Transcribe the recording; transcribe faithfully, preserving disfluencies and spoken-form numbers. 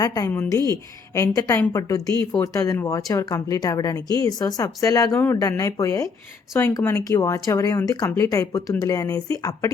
Time ఉంది, ఎంత time పట్టుద్ది four thousand watch hour complete అవ్వడానికి? సో సబ్స్ ఎలాగో డన్ అయిపోయాయి, సో ఇంకా మనకి వాచ్ అవరే ఉంది, కంప్లీట్ అయిపోతుందిలే అనేసి అప్పటికి.